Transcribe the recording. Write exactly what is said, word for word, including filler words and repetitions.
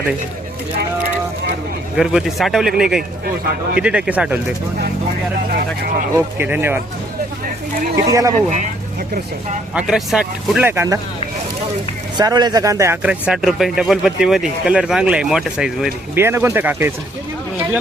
घरगुती. साठवले की नाही काही? किती टक्के साठवले? ओके, धन्यवाद. किती गेला भाऊ? अकराशे साठ. कुठला आहे कांदा? सारोळ्याचा कांदा आहे. अकराशे साठ रुपये, डबल पत्तीमध्ये. कलर चांगला आहे, मोठ्या साईजमध्ये. बियाणं कोणतं काकायचं?